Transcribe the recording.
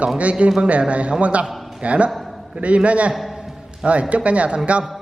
Còn cái vấn đề này không quan tâm, kệ nó, cứ đi im đó nha. Rồi, chúc cả nhà thành công.